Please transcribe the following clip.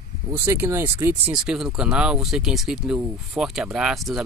Você que não é inscrito, se inscreva no canal. Você que é inscrito, meu forte abraço. Deus